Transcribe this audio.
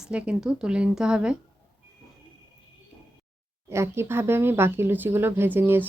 আসলে কিন্তু তুলে নিতে হবে। একইভাবে আমি বাকি লুচিগুলো ভেজে নিয়েছি।